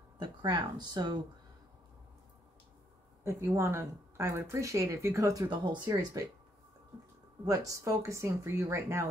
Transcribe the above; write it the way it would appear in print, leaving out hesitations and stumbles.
The Crown. So if you want to, I would appreciate it if you go through the whole series, but what's focusing for you right now